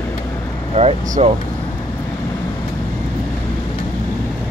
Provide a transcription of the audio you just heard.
All right, so.